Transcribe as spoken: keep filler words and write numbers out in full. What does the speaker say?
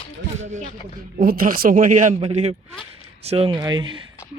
Utak sungay yan, baliw. Sungay.